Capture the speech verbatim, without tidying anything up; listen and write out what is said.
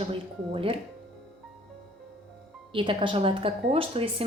Колір. І така жилетка коштує.